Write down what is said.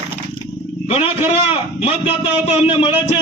ઘણા ખરા મતદાતાઓ તો અમને મળે છે.